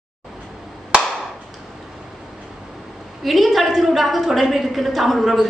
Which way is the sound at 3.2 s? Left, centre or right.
Centre.